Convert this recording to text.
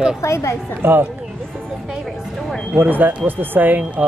Uncle Claybo something in here. This is his favorite store. What is that? What's the saying?